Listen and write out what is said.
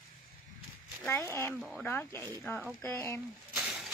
Lấy em bộ đó chị. Rồi ok em.